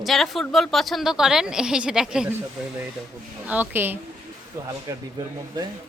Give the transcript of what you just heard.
যারা ফুটবল পছন্দ করেন, এই যে দেখেন। এটার সাথে হলো এটা ফুটবল। ওকে, একটু হালকা ডিপের মধ্যে।